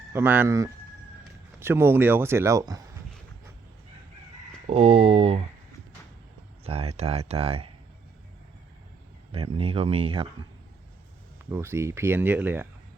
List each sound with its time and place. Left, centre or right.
0.1 s speech: centre
4.6 s speech: right
6.7 s speech: right
9.3 s speech: right
11.5 s speech: centre